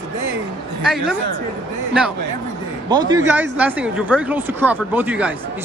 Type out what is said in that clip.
Hey, let me now. Both of you guys, last thing, you're very close to Crawford, both of you guys. He's